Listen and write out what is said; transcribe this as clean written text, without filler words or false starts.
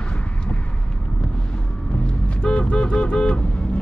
(no speech)